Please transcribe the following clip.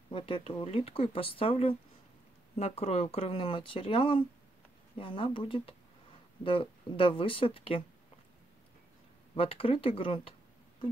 Вот эту улитку и поставлю, накрою укрывным материалом, и она будет до высадки в открытый грунт.